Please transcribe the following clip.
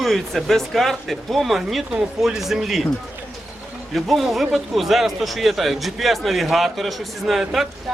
Без карти по магнітному полі Землі. В будь-якому випадку зараз то, що є так, GPS-навігатори, що всі знають, так?